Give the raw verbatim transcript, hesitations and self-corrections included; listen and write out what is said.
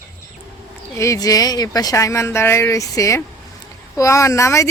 এই যে এপাশে আইমান দাঁড়ায় রয়েছে, ও আমার নামাই।